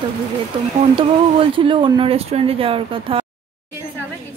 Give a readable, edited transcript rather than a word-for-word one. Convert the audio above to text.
ভিড়ে। তো অন্তবাবু বলছিল অন্য রেস্টুরেন্টে যাওয়ার কথা।